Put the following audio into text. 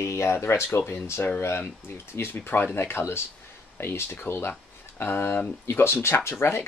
The Red Scorpions are used to be pride in their colours, they used to call that. You've got some chapter relics.